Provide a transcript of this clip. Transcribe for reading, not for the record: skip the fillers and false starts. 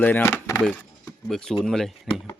เลยนะครับ เบิกศูนย์มาเลยนี่ครับ